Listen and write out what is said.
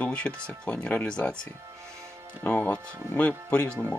Долучитися в плані реалізації. От. Ми по-різному.